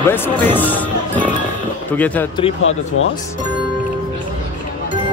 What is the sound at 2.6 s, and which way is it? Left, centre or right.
Speech, left.